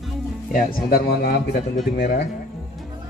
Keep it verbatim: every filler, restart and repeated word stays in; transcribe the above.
Ya, sebentar, mohon maaf, kita tunggu tim merah.